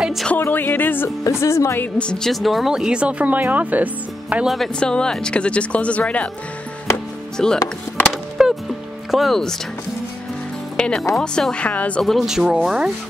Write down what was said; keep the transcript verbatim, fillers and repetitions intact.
I totally, it is, this is my just normal easel from my office. I love it so much because it just closes right up. So look, boop, closed. And it also has a little drawer.